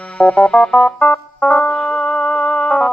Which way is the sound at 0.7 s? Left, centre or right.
Centre.